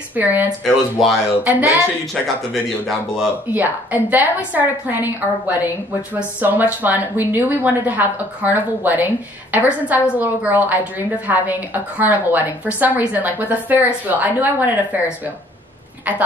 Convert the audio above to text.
Experience. It was wild. And then, make sure you check out the video down below. Yeah, and then we started planning our wedding, which was so much fun. We knew we wanted to have a carnival wedding. Ever since I was a little girl, I dreamed of having a carnival wedding. For some reason, like with a Ferris wheel. I knew I wanted a Ferris wheel. I thought